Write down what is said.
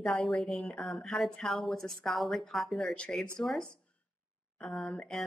Evaluating how to tell what's a scholarly, popular, or trade source. And